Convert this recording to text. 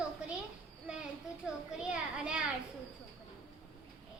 છોકરી, મહેનતુ છોકરી અને આળસુ છોકરી.